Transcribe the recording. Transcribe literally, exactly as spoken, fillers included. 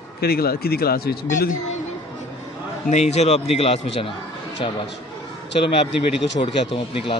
केड़ी class, किदी class which? Billu दी? नहीं, चलो अपनी क्लास में चलना। शाबाश। चलो मैं अपनी बेटी को छोड़ के आता हूँ अपनी क्लास।